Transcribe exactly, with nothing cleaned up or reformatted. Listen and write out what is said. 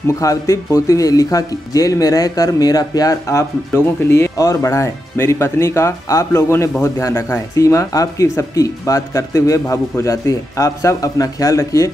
मुखातिब होते हुए लिखा कि जेल में रहकर मेरा प्यार आप लोगों के लिए और बढ़ा है। मेरी पत्नी का आप लोगों ने बहुत ध्यान रखा है। सीमा आपकी सबकी बात करते हुए भावुक हो जाती है। आप सब अपना ख्याल रखिए।